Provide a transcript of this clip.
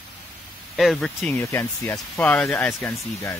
Everything you can see as far as your eyes can see, guys.